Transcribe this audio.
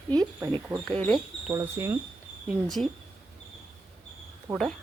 ഈ പനിക്കൂർക്കയിലെ തുളസിയും ഇഞ്ചി കൂടെ.